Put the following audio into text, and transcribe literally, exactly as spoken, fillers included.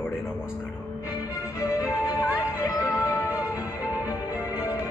ఎవడైనా మోస్తాడు.